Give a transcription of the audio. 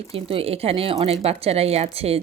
কিন্তু এখানে অনেক বাচ্চারাই আছে।